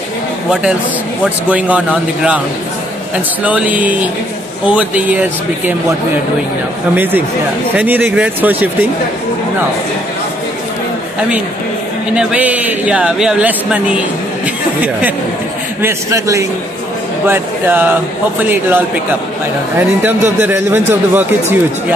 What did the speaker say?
What else, what's going on on the ground. And slowly, over the years, became what we are doing now. Amazing. Yeah. Any regrets for shifting? No. I mean, in a way, yeah, we have less money. Yeah. We are struggling, but hopefully it will all pick up. I don't know. And in terms of the relevance of the work, it's huge. Yeah.